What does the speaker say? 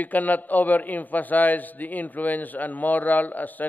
We cannot overemphasize the influence and moral.